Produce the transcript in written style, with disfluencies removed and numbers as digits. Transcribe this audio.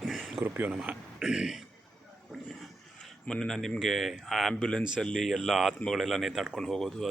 ಗುರುಭ್ಯೋ ನಮಃ. ಮೊನ್ನೆ ನಾನು ನಿಮಗೆ ಆ ಆ್ಯಂಬ್ಯುಲೆನ್ಸಲ್ಲಿ ಎಲ್ಲ ಆತ್ಮಗಳೆಲ್ಲ ನೇತಾಡ್ಕೊಂಡು ಹೋಗೋದು.